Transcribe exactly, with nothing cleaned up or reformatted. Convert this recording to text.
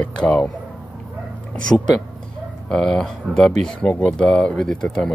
Kao šupe, da bih mogao da vidite tamo.